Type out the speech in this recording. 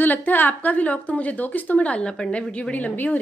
तो लगता है आपका व्लॉग तो मुझे 2 किस्तों में डालना पड़ना है, वीडियो बड़ी लंबी हो रही।